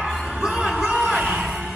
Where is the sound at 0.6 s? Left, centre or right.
Right.